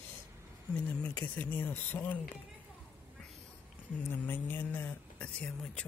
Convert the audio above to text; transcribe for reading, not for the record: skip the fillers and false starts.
Menos mal que ha salido sol. En la mañana hacía mucho.